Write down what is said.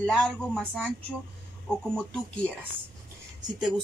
Largo, más ancho o como tú quieras. Si te gusta.